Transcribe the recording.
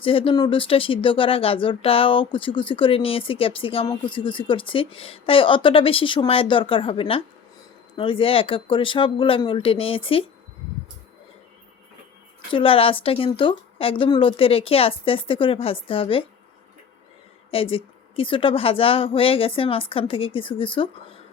যেহেতু নুডলসটা সিদ্ধ করা, গাজরটাও কুচি কুচি করে নিয়েছি, ক্যাপসিকামও কুচি কুচি করছি, তাই অতটা বেশি সময়ের দরকার হবে না। ওই যে এক এক করে সবগুলো আমি উল্টে নিয়েছি। চুলার আঁচটা কিন্তু একদম লোতে রেখে আস্তে আস্তে করে ভাজতে হবে। এই যে কিছুটা ভাজা হয়ে গেছে, মাঝখান থেকে কিছু কিছু।